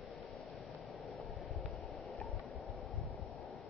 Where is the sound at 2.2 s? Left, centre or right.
Left.